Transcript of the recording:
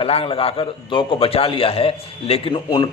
छलांग लगाकर दो को बचा लिया है, लेकिन उन।